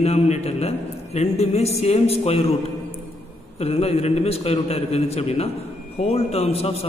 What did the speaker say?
டினாமினேட்டரில் ரெண்டுமே same square root இருக்குங்களா? இது ரெண்டுமே ஸ்கொயர் ரூட்டாக இருந்துச்சு அப்படின்னா whole terms of.